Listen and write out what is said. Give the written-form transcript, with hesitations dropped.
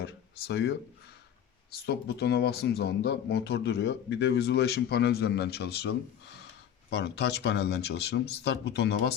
Sayıyor. Stop butonuna bastığım zaman da motor duruyor. Bir de visualization panel üzerinden çalıştıralım. Pardon, touch panelden çalıştıralım. Start butonuna bas.